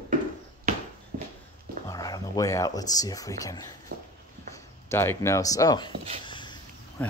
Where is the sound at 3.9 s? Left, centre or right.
Right.